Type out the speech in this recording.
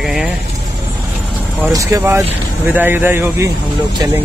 गए हैं और उसके बाद विदाई विदाई होगी, हम लोग चलेंगे।